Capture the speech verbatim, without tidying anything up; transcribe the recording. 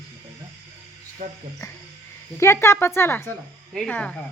Start कर. Cake कापा, चला. चला. हा. हा.